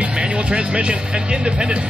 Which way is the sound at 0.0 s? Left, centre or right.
Right.